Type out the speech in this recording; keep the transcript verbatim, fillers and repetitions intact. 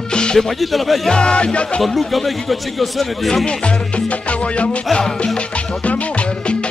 De Mayita la Bella, Toluca, México, chicos Energy. Otra mujer, te voy a buscar. Otra mujer.